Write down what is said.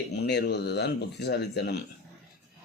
முன்னேறுவதுதான் புத்திசாலித்தனம்.